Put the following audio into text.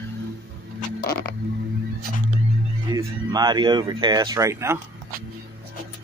It's mighty overcast right now.